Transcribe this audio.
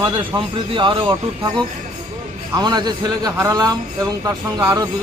আমাদের সম্প্রীতি আরও অটুট থাকুক। আমরা যে ছেলেকে হারালাম এবং তার সঙ্গে আরও।